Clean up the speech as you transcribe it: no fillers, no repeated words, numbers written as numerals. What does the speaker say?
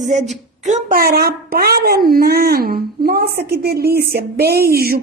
É de Cambará, Paraná. Nossa, que delícia. Beijo.